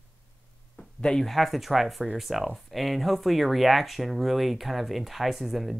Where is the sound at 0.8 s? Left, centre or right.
Centre.